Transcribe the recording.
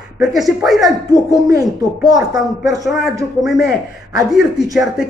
Perché se poi il tuo commento porta un personaggio come me a dirti certe